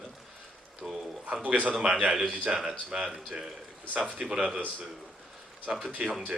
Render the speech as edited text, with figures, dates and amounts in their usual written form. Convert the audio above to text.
또 한국에서는 많이 알려지지 않았지만 이제 그 사프디 브라더스, 사프티 형제.